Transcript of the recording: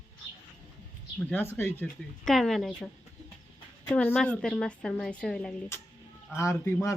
म्हणजे असं काय विचारते? काय म्हणायचं तुम्हाला? मास्तर मास्तर माझी सवय लागली. आरती.